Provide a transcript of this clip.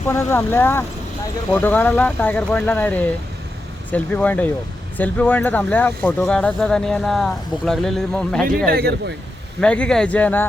पण थांबल्या फोटो काढायला टायगर पॉईंटला. नाही रे, सेल्फी पॉईंट आहे हो. सेल्फी पॉईंटला थांबल्या फोटो काढायचा आणि यांना भूक लागलेली, मग मॅगी खायची, मॅगी खायची आहे ना.